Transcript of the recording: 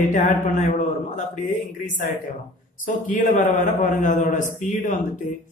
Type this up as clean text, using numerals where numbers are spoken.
Add பண்ணால் எவ்வளோ வருமோ அது அப்படியே இன்க்ரீஸ் ஆகிட்டே வரும். ஸோ கீழே வர வர பாருங்க, அதோட ஸ்பீடு வந்துட்டு.